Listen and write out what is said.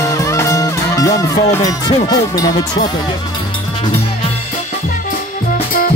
Young fellow named Tim Holtman on the trumpet.